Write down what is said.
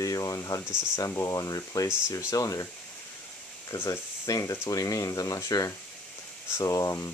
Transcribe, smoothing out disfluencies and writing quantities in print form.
Video on how to disassemble and replace your cylinder, because I think that's what he means. I'm not sure. So.